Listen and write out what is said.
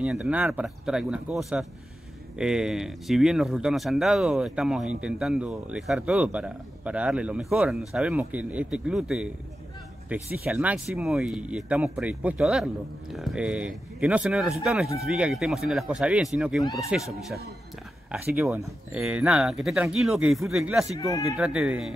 A entrenar para ajustar algunas cosas. Si bien los resultados nos han dado, estamos intentando dejar todo para darle lo mejor. Sabemos que este club te exige al máximo y estamos predispuestos a darlo. Que no se nos dé el resultado no significa que estemos haciendo las cosas bien, sino que es un proceso quizás. Así que bueno, nada, que esté tranquilo, que disfrute el clásico, que trate de,